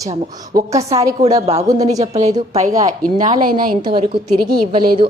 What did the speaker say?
ఒక్కసారి కూడా బాగుందని చెప్పలేదు. పైగా ఇన్నాళ్ళైనా ఇంతవరకు తిరిగి ఇవ్వలేదు.